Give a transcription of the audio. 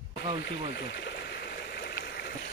का उलटी बोलतो.